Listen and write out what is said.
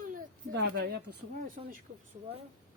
Да, я посуваю, сонечко, посуваю.